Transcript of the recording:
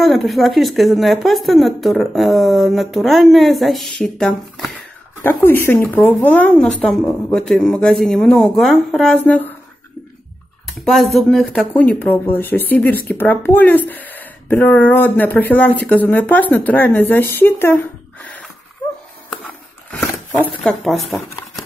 Профилактическая зубная паста, натуральная защита. Такую еще не пробовала. У нас там в этом магазине много разных паст зубных. Такую не пробовала еще. Сибирский прополис, природная профилактика зубной пасты, натуральная защита. Паста как паста.